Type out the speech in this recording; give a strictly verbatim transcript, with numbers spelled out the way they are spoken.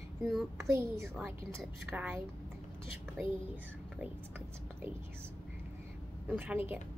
And please like and subscribe. Just please, please, please, please. I'm trying to get